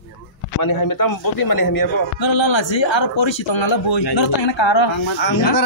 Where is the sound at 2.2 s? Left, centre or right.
Left.